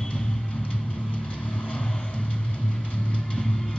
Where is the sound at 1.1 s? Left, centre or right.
Left.